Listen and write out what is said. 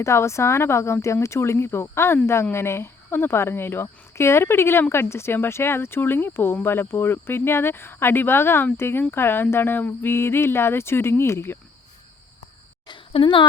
ഇത് അവസാന ഭാഗം അങ്ങ് ചുളുങ്ങിപ്പോവും. അതെന്താ അങ്ങനെ ഒന്ന് പറഞ്ഞു തരുമോ? കയറി പിടിക്കൽ നമുക്ക് അഡ്ജസ്റ്റ് ചെയ്യാം, പക്ഷേ അത് ചുളുങ്ങിപ്പോവും പലപ്പോഴും. പിന്നെ അത് അടിഭാഗം ആകുമ്പോഴത്തേക്കും എന്താണ് വീതിയില്ലാതെ ചുരുങ്ങിയിരിക്കും. ഒന്ന്.